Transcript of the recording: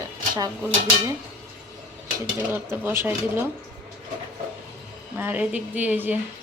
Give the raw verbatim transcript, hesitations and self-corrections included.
শাকগুলো দিবে, সিদ্ধ করতে বসাই দিল। আর এদিক দিয়ে যে।